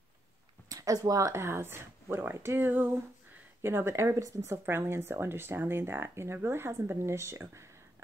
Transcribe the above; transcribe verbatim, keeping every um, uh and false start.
As well as, what do I do? You know, but everybody's been so friendly and so understanding that, you know, it really hasn't been an issue.